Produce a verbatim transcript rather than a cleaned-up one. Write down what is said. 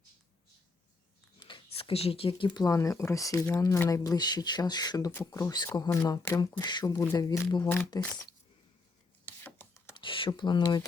Скажіть, які плани у росіян на найближчий час щодо Покровського напрямку, що буде відбуватись? Що планують?